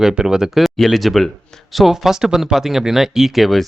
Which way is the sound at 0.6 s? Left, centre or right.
Centre.